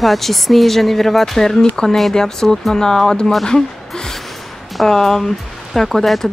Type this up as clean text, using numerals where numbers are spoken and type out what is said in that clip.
Pači sniženi, vjerovatno, jer niko ne ide apsolutno na odmor. Tako da eto.